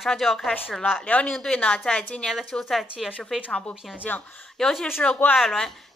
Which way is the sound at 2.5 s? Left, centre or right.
Centre.